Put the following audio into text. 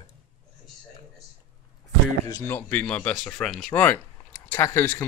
Food has not been my best of friends. Right, tacos can